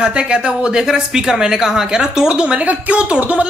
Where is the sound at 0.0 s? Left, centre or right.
Centre.